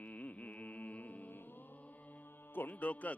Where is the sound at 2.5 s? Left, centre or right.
Left.